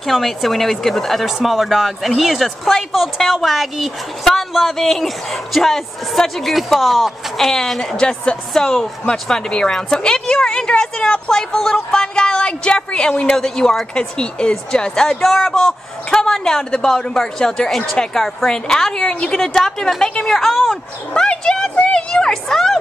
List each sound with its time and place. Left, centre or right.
0.0 s a woman's voice: centre; by 13.4 s left
13.4 s a woman's voice: centre
21.1 s a woman's voice: centre